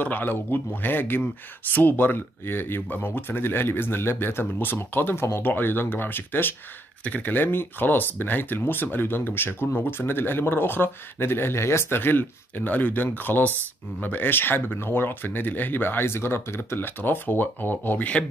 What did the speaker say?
على وجود مهاجم سوبر يبقى موجود في النادي الأهلي بإذن الله بداية من الموسم القادم. فموضوع اليو ديانج مع بشكتاش، افتكر كلامي، خلاص بنهاية الموسم اليو ديانج مش هيكون موجود في النادي الأهلي مرة أخرى. النادي الأهلي هيستغل ان اليو ديانج خلاص ما بقاش حابب ان هو يقعد في النادي الأهلي، بقى عايز يجرب تجربه الاحتراف. هو بيحب.